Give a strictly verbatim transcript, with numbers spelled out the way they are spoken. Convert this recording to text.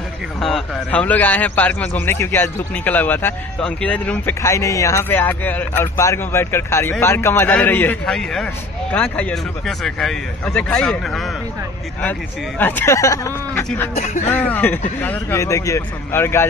हाँ, हम लोग आए हैं पार्क में घूमने क्योंकि आज धूप निकला हुआ था, तो अंकिता रूम पे खाई नहीं, यहाँ पे आकर और पार्क में बैठकर खा रही है। पार्क का मजा ले रही है। खाई है। कहाँ खाई है रूम पर? से खाई है। अच्छा खाई है। हाँ, इतना खींची। अच्छा ये देखिए, और गाजर।